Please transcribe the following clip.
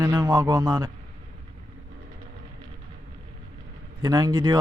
Vagonları. Tren gidiyor.